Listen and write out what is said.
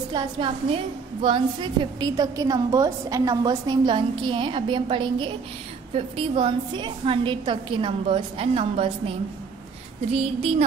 इस क्लास में आपने 1 से 50 तक के numbers and numbers name learn किए हैं। अभी हम पढ़ेंगे 51 से 100 तक के numbers and numbers name. Read the